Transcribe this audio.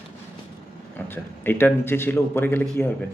আচ্ছা, এটা নিচে ছিল, উপরে গেলে কি হবে?